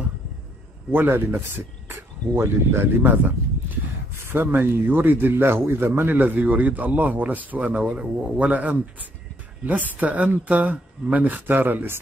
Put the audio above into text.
ولا لنفسك، هو لله. لماذا؟ فمن يريد الله، إذا من الذي يريد؟ الله، ولست أنا ولا أنت. لست أنت من اختار الإسلام.